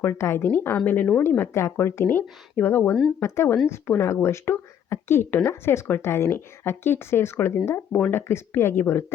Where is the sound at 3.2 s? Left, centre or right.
Left.